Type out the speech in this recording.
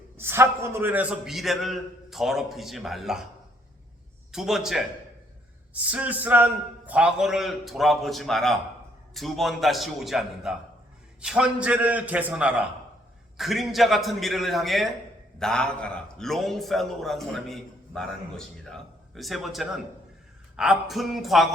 사건으로 인해서 미래를 더럽히지 말라. 두 번째, 쓸쓸한 과거를 돌아보지 마라. 두 번 다시 오지 않는다. 현재를 개선하라. 그림자 같은 미래를 향해 나아가라. 롱펠로우라는 사람이 말하는 것입니다. 세 번째는 아픈 과거.